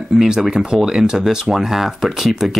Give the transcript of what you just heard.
It means that we can pull it into this 1/2, but keep the